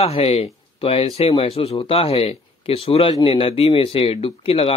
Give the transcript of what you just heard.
है तो ऐसे महसूस होता है कि सूरज ने नदी में से डुबकी लगा।